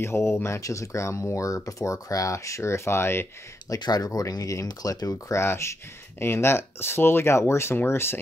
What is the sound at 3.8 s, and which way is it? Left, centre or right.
Speech, left.